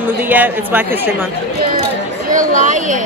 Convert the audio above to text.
Movie yet. It's Black History Month. You're lying.